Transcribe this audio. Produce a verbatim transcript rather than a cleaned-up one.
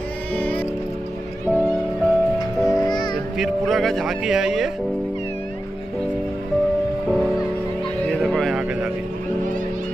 त्रिपुरा का झांकी है ये। ये देखो यहाँ का झांकी।